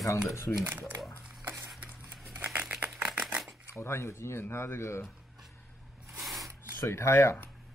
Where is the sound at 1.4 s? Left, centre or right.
Right.